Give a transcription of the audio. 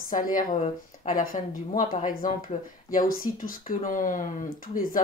Salaire à la fin du mois, par exemple. Il y a aussi tous les